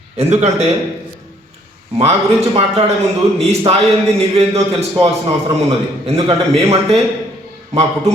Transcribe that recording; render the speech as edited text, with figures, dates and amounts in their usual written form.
ఎందుకంటే మా గురించి మాట్లాడే ముందు నీ స్థాయి ఏంది, నువ్వేందో తెలుసుకోవాల్సిన అవసరం ఉన్నది. ఎందుకంటే మేమంటే మా కుటుంబ.